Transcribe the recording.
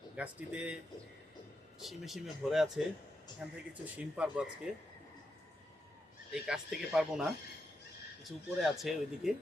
গাছটিতে শিমে শিমে ভরে আছে। এখান থেকে কিছু শিম পারবো আজকে। এই গাছ থেকে পারবো না, কিছু উপরে আছে ওইদিকে।